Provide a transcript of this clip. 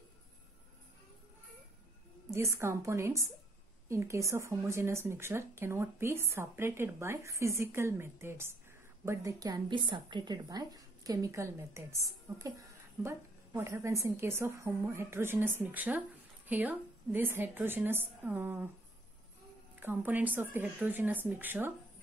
These components in case of homogeneous mixture cannot be separated by physical methods, but they can be separated by chemical methods. Okay, but what happens in case of heterogeneous mixture? Here, these heterogeneous components of the heterogeneous mixture